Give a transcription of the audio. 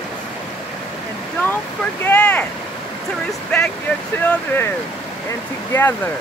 And don't forget to respect your children. And together.